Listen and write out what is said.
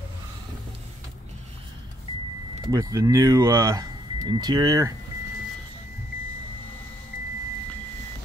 With the new interior.